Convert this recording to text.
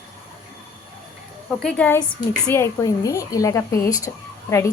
Okay guys, mixie అయిపోయింది. ఇలాగ paste ready.